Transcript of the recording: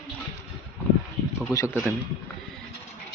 बघू शकता तुम्ही.